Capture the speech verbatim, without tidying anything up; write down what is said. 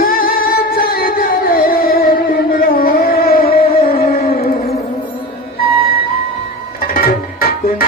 চাই যারে তোমরা।